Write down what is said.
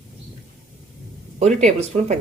1 table spoon.